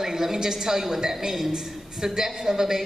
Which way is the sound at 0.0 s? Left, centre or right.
Centre.